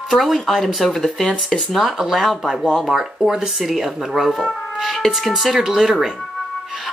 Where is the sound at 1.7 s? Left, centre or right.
Centre.